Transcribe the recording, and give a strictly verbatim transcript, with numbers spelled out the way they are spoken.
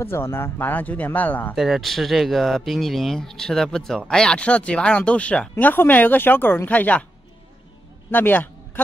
不走呢？马上九点半了，在这吃这个冰激凌，吃的不走。哎呀，吃的嘴巴上都是。你看后面有个小狗，你看一下，那边。看。